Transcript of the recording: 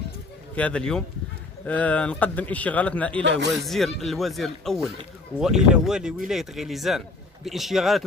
في هذا اليوم نقدم انشغالاتنا إلى الوزير الأول وإلى والي ولاية غليزان بانشغالات.